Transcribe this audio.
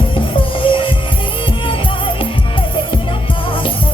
เสียใจแต่ใจอื่นนะคะแต่